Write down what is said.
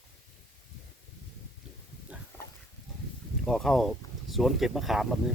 ก็เข้าสวนเก็บมะขามแบบนี้